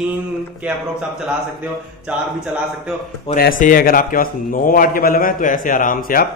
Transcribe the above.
3 के अप्रोक्स आप चला सकते हो, 4 भी चला सकते हो। और ऐसे ही अगर आपके पास 9 वाट के बल्ब है तो ऐसे आराम से आप।